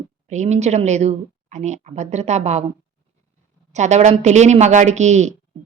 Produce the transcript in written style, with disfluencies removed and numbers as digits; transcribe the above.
ప్రేమించడం లేదు అనే అభద్రతా భావం. చదవడం తెలియని మగాడికి.